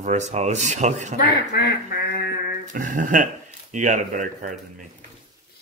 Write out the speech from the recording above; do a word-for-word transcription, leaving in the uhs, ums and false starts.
Reverse holo Shelgon. You got a better card than me.